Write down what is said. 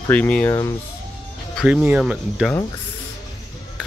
Premiums, premium dunks.